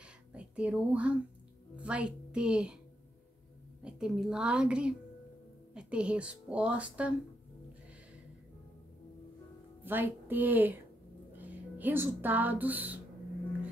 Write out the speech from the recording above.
Vai ter honra, vai ter milagre, vai ter resposta, vai ter resultados.